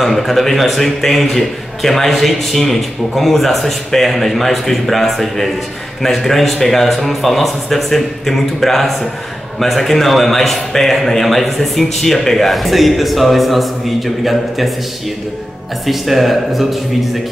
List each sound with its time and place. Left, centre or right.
0.0 s a man's voice: centre
15.8 s a man's voice: centre